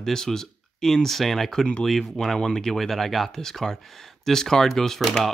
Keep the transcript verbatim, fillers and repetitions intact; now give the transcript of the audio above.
This was insane. I couldn't believe when I won the giveaway that I got this card. This card goes for about